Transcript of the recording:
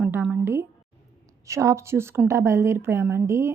ఉంటామండి. షాప్స్ చూసుకుంటా బయలుదేరిపోయామండి.